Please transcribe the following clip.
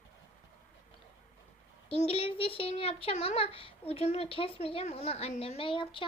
İngilizce şeyini yapacağım ama ucunu kesmeyeceğim. Onu anneme yapacağım.